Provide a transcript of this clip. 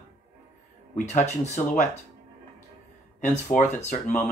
We touch in silhouette. Henceforth, at certain moments,